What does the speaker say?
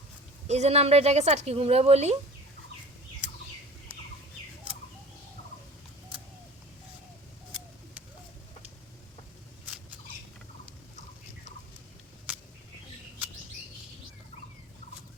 এই জন্য আমরা এটাকে চাটকি কুমড়া বলি।